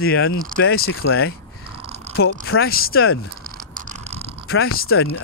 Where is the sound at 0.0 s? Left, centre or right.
Left.